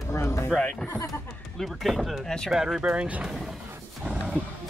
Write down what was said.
Run, baby. Right. Lubricate the battery bearings.